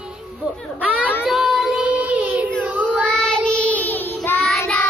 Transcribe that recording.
આચોલી Suvali.